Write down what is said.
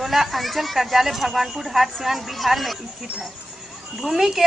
टोला अंचल कार्यालय भगवानपुर हाट सिवान बिहार में स्थित है। भूमि के।